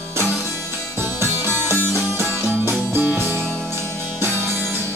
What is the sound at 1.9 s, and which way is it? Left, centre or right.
Music, right.